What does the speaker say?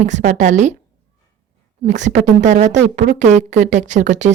Mixie పట్టాలి. Mixie పట్టిన తర్వాత ఇప్పుడు కేక్ టెక్చర్కి వచ్చేసి.